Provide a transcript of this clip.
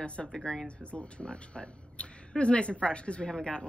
Of the grains was a little too much, but it was nice and fresh because we haven't gotten